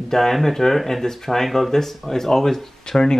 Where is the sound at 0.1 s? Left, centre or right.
Centre.